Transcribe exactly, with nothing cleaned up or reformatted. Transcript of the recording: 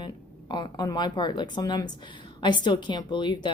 On, on my part. Like, sometimes I still can't believe that.